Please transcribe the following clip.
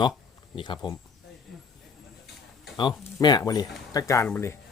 เนาะนี่ครับผม เอาแม่วันนี้จัดการวันนี้